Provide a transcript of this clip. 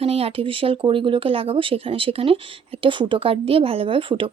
এই আর্টিফিশিয়াল কড়িগুলোকে লাগাবো সেখানে সেখানে একটা ফুটো কাট দিয়ে ভালোভাবে ফুটো।